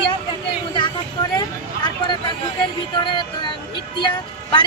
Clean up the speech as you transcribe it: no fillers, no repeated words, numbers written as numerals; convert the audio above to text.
পেটের মধ্যে আঘাত করে, তারপরে তার বুকের ভিতরে ইট দিয়া বাড়ি।